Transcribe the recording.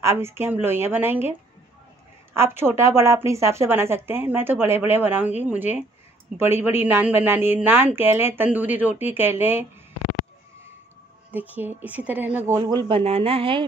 अब इसके हम लोइयाँ बनाएंगे। आप छोटा बड़ा अपने हिसाब से बना सकते हैं। मैं तो बड़े बड़े बनाऊंगी, मुझे बड़ी बड़ी नान बनानी है। नान कह लें, तंदूरी रोटी कह लें। देखिए इसी तरह हमें गोल गोल बनाना है।